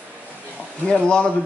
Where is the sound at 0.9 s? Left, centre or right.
Centre.